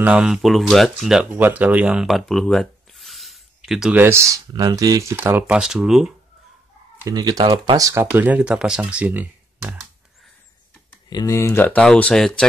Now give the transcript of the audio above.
60 watt, tidak kuat kalau yang 40 watt. Gitu guys. Nanti kita lepas dulu. Ini kita lepas kabelnya, kita pasang sini. Nah, ini nggak tahu, saya cek.